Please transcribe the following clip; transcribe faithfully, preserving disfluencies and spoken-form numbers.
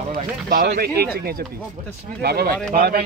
बाबर भाई, एक signature please. Babar भाई। बाबर भाई।